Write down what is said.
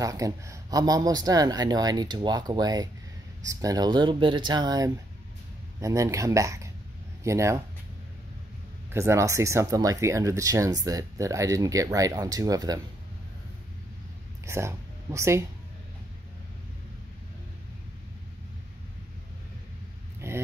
Talking, I'm almost done. I know I need to walk away, spend a little bit of time, and then come back, you know? Because then I'll see something like the under the chins that I didn't get right on two of them. So, we'll see.